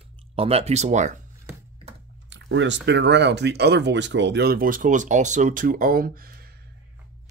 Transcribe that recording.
on that piece of wire. We're going to spin it around to the other voice coil. The other voice coil is also 2 ohm.